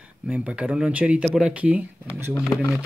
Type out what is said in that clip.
Me empacaron loncherita por aquí. Un segundo, yo le meto.